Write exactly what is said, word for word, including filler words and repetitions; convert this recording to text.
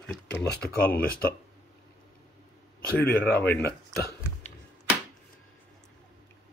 Sitten tuollaista kallista siiliravinnetta.